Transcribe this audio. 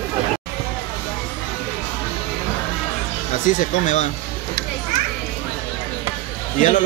Así se come, va. Y ya lo